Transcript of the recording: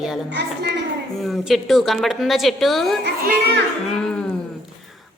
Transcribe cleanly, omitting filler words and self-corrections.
చెట్టు కనబడుతుందా? చెట్టు.